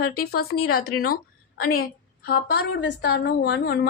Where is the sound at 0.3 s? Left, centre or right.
Left.